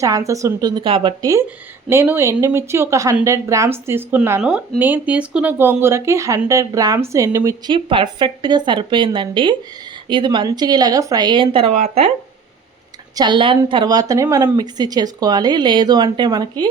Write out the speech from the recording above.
Chances ఉంటుంది కాబట్టి నేను ఎండుమిర్చి ఒక 100 గ్రామ్స్ తీసుకున్నాను. నేను తీసుకున్న గోంగూరకి 100 గ్రామ్స్ ఎండుమిర్చి పర్ఫెక్ట్గా సరిపోయిందండి. ఇది మంచిగా ఇలాగా ఫ్రై అయిన తర్వాత చల్లారిన తర్వాతనే మనం మిక్సీ చేసుకోవాలి. లేదు అంటే మనకి.